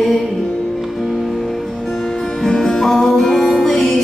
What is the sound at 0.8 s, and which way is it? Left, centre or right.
Music, centre.